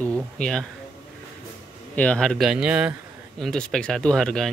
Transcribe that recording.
ya. Ya, harganya untuk spek 1 harganya.